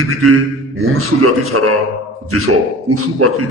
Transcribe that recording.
পৃথিবীতে মনুষ্য জাতি ছাড়া যেসব পশু পাখি।